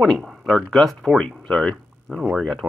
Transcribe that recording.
20, or gust 40, sorry. I don't know where he got 20.